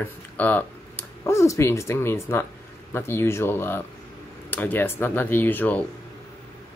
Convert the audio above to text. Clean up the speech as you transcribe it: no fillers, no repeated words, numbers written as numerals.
Also looks pretty interesting. I mean, it's not the usual, I guess, not the usual.